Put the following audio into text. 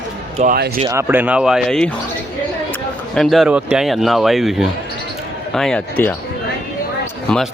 તો આ છે આપણે નાવા આવ્યા ઈ, અને દર વખતે અહીંયા જ નાવા આવી છે, અહીંયા જ ત્યાં મસ્ત.